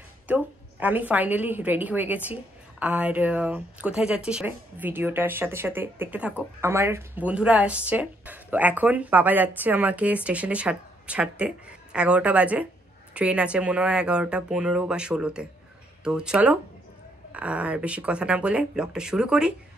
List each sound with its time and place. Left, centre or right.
0.3 s speech: centre